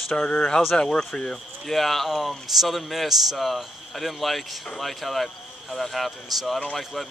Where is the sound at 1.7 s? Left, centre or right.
Centre.